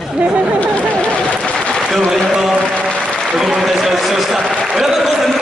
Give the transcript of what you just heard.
どうもありがとう。ロボコン大賞を受賞した小山高専の。